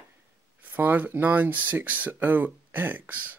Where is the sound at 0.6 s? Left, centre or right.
Right.